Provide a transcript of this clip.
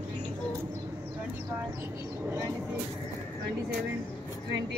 24, 25, 26, 27, 20.